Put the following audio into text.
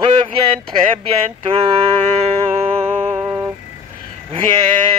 Reviens très bientôt. Viens.